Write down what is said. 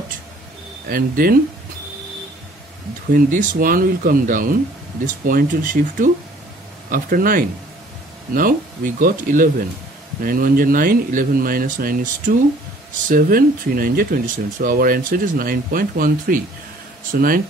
And then when this 1 will come down, this point will shift to after 9. Now we got 11. 9 1 is 9, 11 minus 9 is 2, 7, 3 9 is 27. So our answer is 9.13. So 9.